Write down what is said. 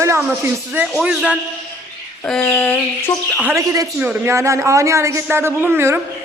Öyle anlatayım size. O yüzden çok hareket etmiyorum. Yani hani ani hareketlerde bulunmuyorum.